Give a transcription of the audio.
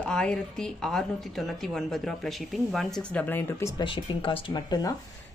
1699 ரூபா plus shipping, 1699 rupees plus shipping cost மட்டும்தான்.